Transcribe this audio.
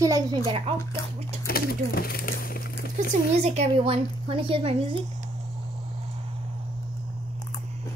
She likes me better. Oh God, what are you doing? Let's put some music, everyone. Want to hear my music?